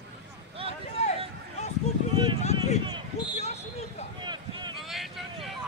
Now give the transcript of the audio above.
Skupi unutra, skupi još unutra!